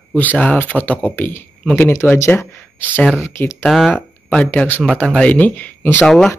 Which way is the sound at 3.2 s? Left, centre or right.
Left.